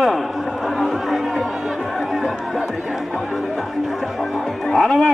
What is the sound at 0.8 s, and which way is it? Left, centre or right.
Music, centre.